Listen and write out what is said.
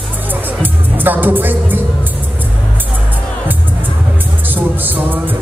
Not to make me so sorry.